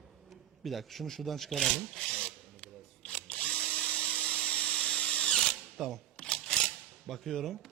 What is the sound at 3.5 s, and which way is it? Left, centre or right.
Drill, centre.